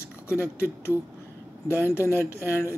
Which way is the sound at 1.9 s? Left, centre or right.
Left.